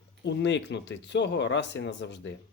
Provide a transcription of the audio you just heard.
Уникнути цього раз і назавжди.